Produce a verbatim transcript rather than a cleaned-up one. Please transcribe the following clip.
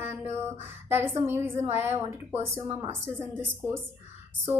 And uh, that is the main reason why I wanted to pursue my master's in this course. So.